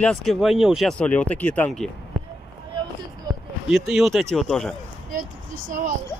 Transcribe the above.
Финляндской войне участвовали вот такие танки. И вот эти вот тоже. Я тут рисовал.